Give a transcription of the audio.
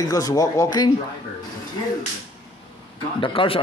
Goes walking. The cars are.